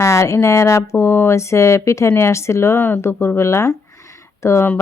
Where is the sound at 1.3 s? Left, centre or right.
Left.